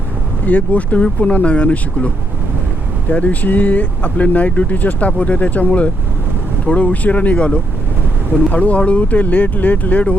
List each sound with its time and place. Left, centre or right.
0.4 s speech: left
3.1 s speech: left